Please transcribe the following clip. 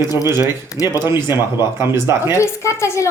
Piętro wyżej. Nie, bo tam nic nie ma chyba. Tam jest dach, nie? O, tu jest karta zielona.